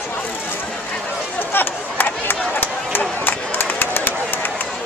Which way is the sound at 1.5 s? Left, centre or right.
Left.